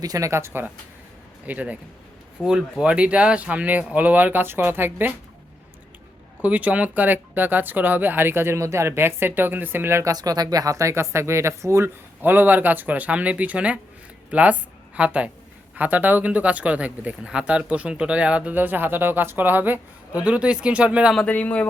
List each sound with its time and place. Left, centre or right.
0.0 s speech: right
0.3 s speech: right
1.5 s speech: right
6.4 s speech: right
10.0 s speech: right
12.2 s speech: right
21.2 s speech: left